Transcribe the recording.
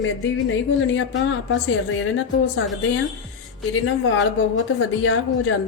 مہندی وی نہیں گھولنی، آپاں سر ایہدے نال دھو سکدے آ۔ ایہدے نال وال بہت ودھیا ہو جاندے۔